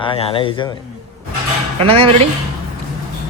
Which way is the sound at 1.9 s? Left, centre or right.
Centre.